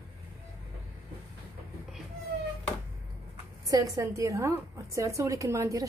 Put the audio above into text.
الثالثة نديرها الثالثة، ولكن ما غنديرهاش.